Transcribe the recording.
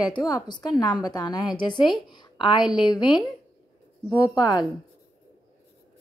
रहते हो, आप उसका नाम बताना है। जैसे I live in Bhopal.